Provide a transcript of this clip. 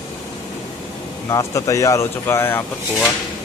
नाश्ता तैयार हो चुका है यहाँ पर, पोहा।